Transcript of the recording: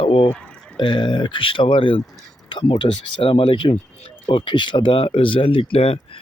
O kışla var ya tam ortası. Selamünaleyküm. O kışlada özellikle.